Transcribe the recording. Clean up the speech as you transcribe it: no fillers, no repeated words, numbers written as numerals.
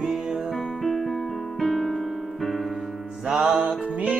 Sag mir.